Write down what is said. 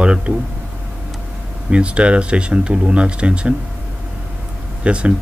Order 2 means TerraStation to Luna extension. Just